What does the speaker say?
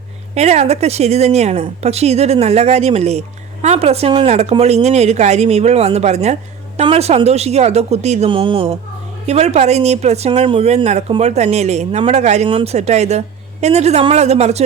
എടാ, അതൊക്കെ ശരി തന്നെയാണ്. പക്ഷേ ഇതൊരു നല്ല കാര്യമല്ലേ? ആ പ്രശ്നങ്ങൾ നടക്കുമ്പോൾ ഇങ്ങനെ ഒരു കാര്യം ഇവൾ വന്ന് പറഞ്ഞാൽ നമ്മൾ സന്തോഷിക്കുമോ അതോ കുത്തിയിരുന്ന് മോങ്ങുമോ? ഇവൾ പറയുന്ന ഈ പ്രശ്നങ്ങൾ മുഴുവൻ നടക്കുമ്പോൾ തന്നെയല്ലേ നമ്മുടെ കാര്യങ്ങളും സെറ്റായത്? എന്നിട്ട് നമ്മളത് മറച്ചു.